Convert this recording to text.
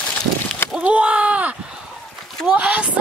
哇！哇塞！